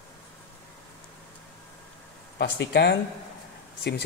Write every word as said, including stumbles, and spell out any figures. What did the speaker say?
Pastikan SIM.